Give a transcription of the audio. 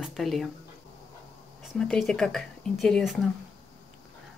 Столе. Смотрите, как интересно.